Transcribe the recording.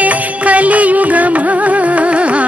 కలియుగమా.